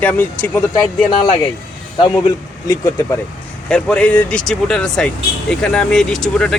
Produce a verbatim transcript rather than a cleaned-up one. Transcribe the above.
আমি ঠিকমতো টাইট দিয়ে না লাগাই, তাও মোবিল লিক করতে পারে। এরপর এই যে ডিস্ট্রিবিউটারের সাইড, এখানে আমি এই ডিস্ট্রিবিউটারটা।